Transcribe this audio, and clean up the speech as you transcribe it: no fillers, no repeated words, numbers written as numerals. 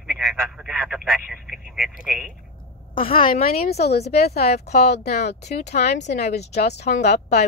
Minerva. Who do I have the pleasure of speaking with today? Hi, my name is Elizabeth. I have called now 2 times and I was just hung up by